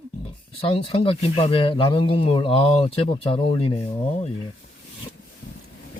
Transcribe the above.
삼각김밥에 라면 국물, 아, 제법 잘 어울리네요. 예.